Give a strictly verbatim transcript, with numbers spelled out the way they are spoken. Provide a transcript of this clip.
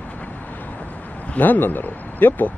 何なんだろう。やっぱ。